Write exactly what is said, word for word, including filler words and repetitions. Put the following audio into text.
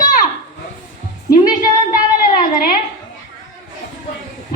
ನಿಮ್ಮಿಷ್ಟದಂತಾಗಲಾದರೆ.